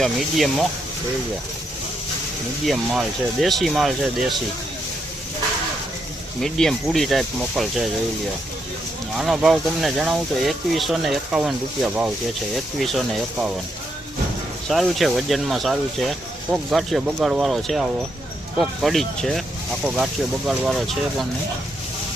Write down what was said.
Medium જોઈ લ્યો, medium માલ છે, દેશી માલ છે, દેશી મીડિયમ પૂડી ટાઈપ મોકલ છે, જોઈ લ્યો. આનો ભાવ તમને જણાવું તો 2151 રૂપિયા ભાવ છે, 2151. સારું છે, વજનમાં સારું છે. કોક ગાંઠિયો બગાડવાળો છે આવો, કોક કડી જ છે, આખો ગાંઠિયો બગાડવાળો છે પણ નહીં.